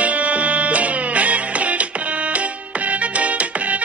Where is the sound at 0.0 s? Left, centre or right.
Right.